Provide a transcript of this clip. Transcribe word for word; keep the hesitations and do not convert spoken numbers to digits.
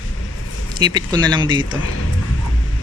Ipit ko na lang dito.